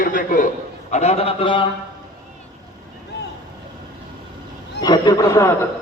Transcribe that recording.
ಇರಬೇಕು. ಅದಾದ ನಂತರ ಶಕ್ತಿ ಪ್ರಸಾದ್.